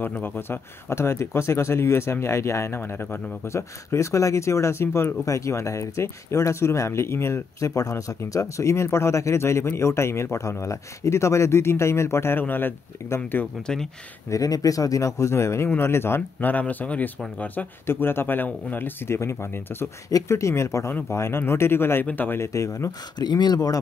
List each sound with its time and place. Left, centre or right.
0.1 s speech: left
2.8 s speech: left
3.4 s speech: left
5.2 s speech: left
7.7 s speech: left
13.7 s speech: centre
14.3 s speech: left
16.4 s speech: left
17.8 s speech: left
19.1 s speech: left
20.2 s speech: left
22.4 s speech: left